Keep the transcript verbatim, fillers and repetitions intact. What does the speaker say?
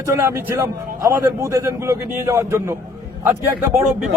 পেছনে আমি ছিলাম আমাদের বুথ এজেন্টগুলোকে নিয়ে যাওয়ার জন্য। আজকে একটা বড় বিপদ।